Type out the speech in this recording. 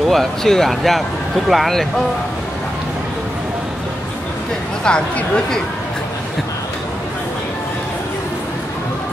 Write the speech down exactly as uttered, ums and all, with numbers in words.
รู้อ่ะชื่ออ่านยากทุกร้านเลย เออ เก่งภาษาอังกฤษด้วยสิ